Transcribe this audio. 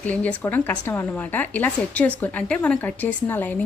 Clean చేసుకోవడం కష్టం అన్నమాట. ఇలా సెట్ చేసుకుని అంటే మనం కట్ చేసిన లైనింగ్.